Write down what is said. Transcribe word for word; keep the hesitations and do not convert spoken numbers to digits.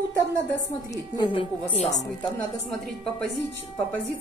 Там надо смотреть, нет Мгм, ясно. такого Самого. Там надо смотреть по, пози- по позиции.